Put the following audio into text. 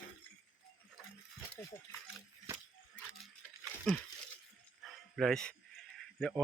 Guys.